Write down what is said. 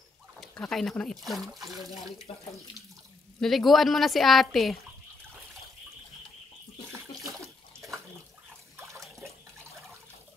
Kakain ako ng itlog. Naliguan mo na si ate.